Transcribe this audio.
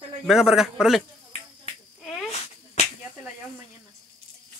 Venga para acá, órale. Ya te la llevas mañana.